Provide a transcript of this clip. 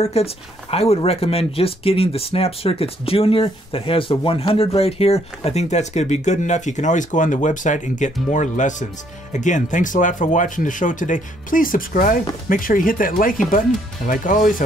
Circuits. I would recommend just getting the SnapCircuits Junior that has the 100 right here. I think that's going to be good enough. You can always go on the website and get more lessons. Again, thanks a lot for watching the show today. Please subscribe. Make sure you hit that likey button. And like always, I